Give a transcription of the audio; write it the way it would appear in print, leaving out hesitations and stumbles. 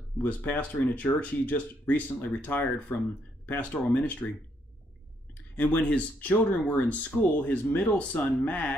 was pastoring a church. He just recently retired from pastoral ministry. And when his children were in school, his middle son, Matt,